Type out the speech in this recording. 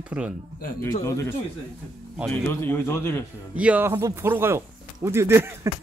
샘플은 네, 여기 넣어드렸어요. 이쪽에 있어요. 이쪽. 아, 여기 넣어드렸어요. 이야, 한번 보러 가요. 어디, 네.